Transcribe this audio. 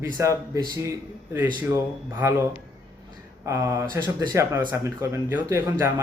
Visa বেশি ratio ভালো, সেসব দেশে আপনারা সাবমিট করবেন। যেহেতু এখন জার্মানি।